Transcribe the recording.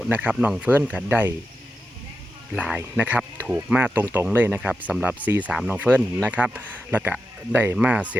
นะครับน้องเฟิร์นก็ได้ หลายนะครับถูกมาตรงๆเลยนะครับสำหรับ 43 น้องเฟิร์นนะครับแล้วก็ได้มาเสีย